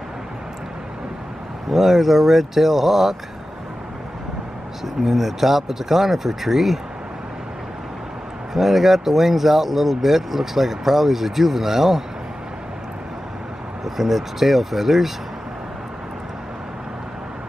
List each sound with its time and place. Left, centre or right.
1.7 s speech: centre
4.8 s speech: centre
8.5 s speech: centre
13.8 s speech: centre